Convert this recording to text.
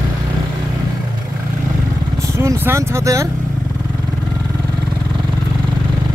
सुनसान छ त यार।